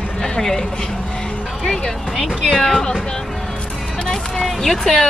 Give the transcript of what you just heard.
All right. Here you go. Thank you. You're welcome. Have a nice day. You too.